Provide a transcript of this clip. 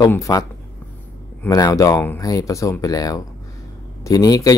ต้มฟัก มะนาวดองให้ป้าส้มไปแล้ว ทีนี้ก็